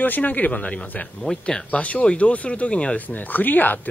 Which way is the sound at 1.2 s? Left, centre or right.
Centre.